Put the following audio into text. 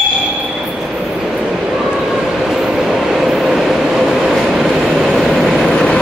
(no speech)